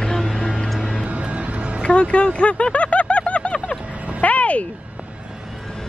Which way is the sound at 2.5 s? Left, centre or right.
Left.